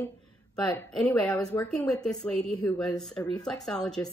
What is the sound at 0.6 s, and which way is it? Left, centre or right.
Speech, centre.